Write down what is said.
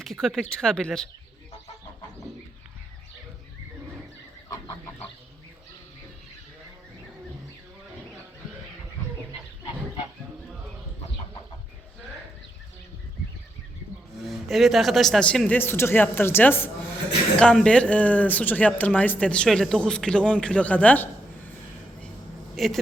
Ki köpek çıkabilir. Evet arkadaşlar, şimdi sucuk yaptıracağız. Gamber sucuk yaptırmayı istedi. Şöyle 9 kilo 10 kilo kadar. Eti.